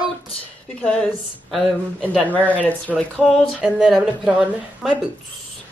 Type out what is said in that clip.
Because I'm in Denver and it's really cold. And then I'm gonna put on my boots.